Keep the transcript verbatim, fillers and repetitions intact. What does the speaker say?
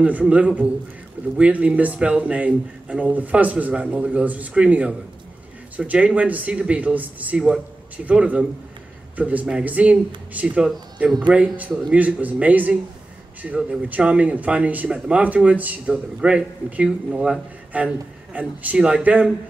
From Liverpool with a weirdly misspelled name, and all the fuss was about, and all the girls were screaming over. So Jane went to see the Beatles to see what she thought of them for this magazine. She thought they were great. She thought the music was amazing. She thought they were charming and funny. She met them afterwards. She thought they were great and cute and all that. And, and she liked them.